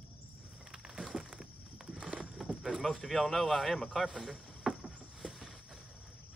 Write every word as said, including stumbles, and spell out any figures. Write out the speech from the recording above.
As most of y'all know, I am a carpenter.